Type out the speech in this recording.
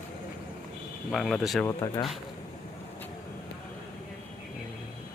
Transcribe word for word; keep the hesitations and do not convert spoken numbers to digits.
বাংলাদেশের পতাকা।